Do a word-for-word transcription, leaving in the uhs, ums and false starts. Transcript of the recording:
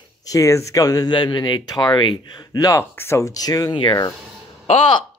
He is gonna eliminate Tori. Look, so Junior. Oh!